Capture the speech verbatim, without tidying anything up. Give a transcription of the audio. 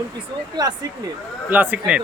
কিছু classic net. Classic net.